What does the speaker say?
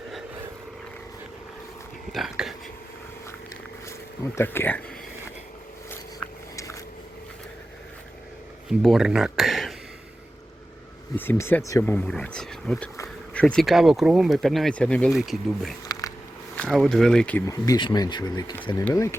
Так. Отаке. Борнак. У 87-му році. От, що цікаво, кругом випинаються невеликі дуби. А от великі, більш-менш великі, це невеликі.